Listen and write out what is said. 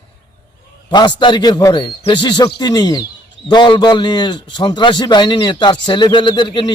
5 তারিখের পরে পেশি শক্তি নিয়ে, দল বল নিয়ে, সন্ত্রাসী বাহিনী নিয়ে, তার ছেলে ফেলেদেরকে নিয়ে।